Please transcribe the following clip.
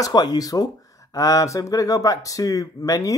That's quite useful. So I'm going to go back to menu.